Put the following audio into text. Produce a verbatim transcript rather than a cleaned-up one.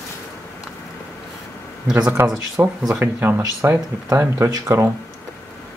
Для заказа часов заходите на наш сайт виптайм точка ру.